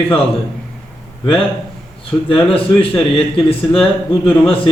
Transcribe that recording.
Kaldı ve Devlet Su İşleri yetkilisi de bu duruma.